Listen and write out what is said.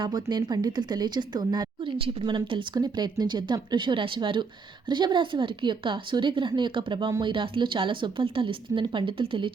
రాబోతున్నాయని పండితులు తెలియజేస్తూ ఉన్నారు. గురించి ఇప్పుడు మనం తెలుసుకునే ప్రయత్నం చేద్దాం. వృషభ రాశి వారు. వృషభ రాశి వారికి యొక్క సూర్యగ్రహణం యొక్క ప్రభావం ఈ రాశిలో చాలా శుభఫలితాలు ఇస్తుందని పండితులు.